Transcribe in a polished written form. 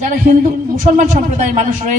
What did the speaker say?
যারা হিন্দু মুসলমান সম্প্রদায়ের মানুষ রয়েছে।